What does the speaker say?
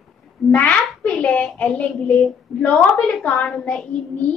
മാപ്പിലെ അല്ലെങ്കിൽ ഗ്ലോബിൽ കാണുന്ന ഈ